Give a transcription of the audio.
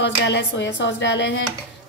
डाला है, soya sauce डाला है।